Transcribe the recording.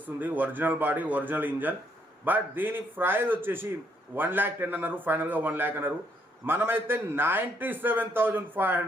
వస్తుంది. Original body, original engine. But దీని price వచ్చేసి 1 lakh 10 అన్నారు. ఫైనల్గా 1 ల్యాక్ అన్నారు. మనమైతే 97,500.